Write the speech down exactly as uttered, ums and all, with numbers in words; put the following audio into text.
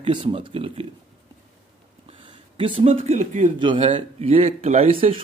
किस्मत की लकीर। किस्मत की लकीर जो है ये कलाई से।